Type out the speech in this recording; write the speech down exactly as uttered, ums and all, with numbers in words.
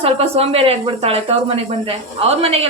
ಸ್ವಲ್ಪ ಸೋಂಬೇರಿ ಆಗ್ಬಿಡ್ತಾಳೆ ತವ್ರ ಮನೆಗೆ ಬಂದ್ರೆ. ಅವ್ರ ಮನೆಗೆ.